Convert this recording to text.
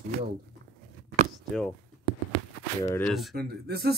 Sealed. Still. Here it is. Opened. This is